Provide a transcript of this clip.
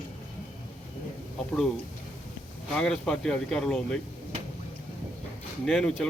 అప్పుడు కాంగ్రెస్ పార్టీ అధికారంలో ఉంది. నేను.